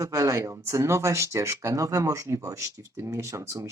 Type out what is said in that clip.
Zadowalające, nowa ścieżka, nowe możliwości w tym miesiącu mi